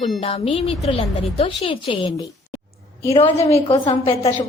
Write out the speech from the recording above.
మీ మిత్రులందరితో share చేయండి. ఈరోజు మీకోసం పెద్ద.